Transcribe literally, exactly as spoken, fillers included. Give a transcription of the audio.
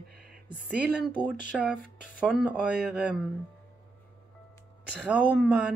Seelenbotschaft von eurem Traummann.